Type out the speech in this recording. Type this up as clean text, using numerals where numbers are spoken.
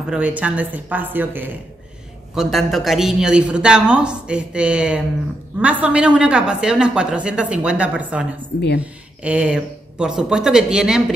Aprovechando ese espacio que con tanto cariño disfrutamos, más o menos una capacidad de unas 450 personas. Bien. Por supuesto que tienen